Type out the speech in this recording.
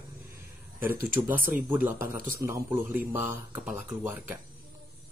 Dari 17.865 kepala keluarga.